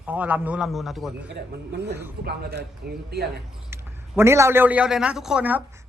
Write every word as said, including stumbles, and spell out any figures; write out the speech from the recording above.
อ๋อลำนู้นลำนู้นนะทุกคน ก็ได้มันมันเหมือนทุกลำเลยแต่ตรงนี้มันเตี้ยไง วันนี้เราเรียวๆเลยนะทุกคนครับ